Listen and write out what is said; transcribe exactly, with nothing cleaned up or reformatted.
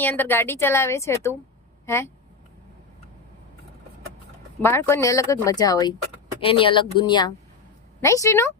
અંદર ગાડી ચલાવે છે તું, હે? બાળકોની અલગ જ મજા હોય, એની અલગ દુનિયા, નહીં શ્રીનુ?